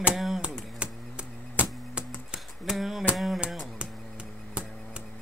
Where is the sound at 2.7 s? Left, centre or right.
Centre.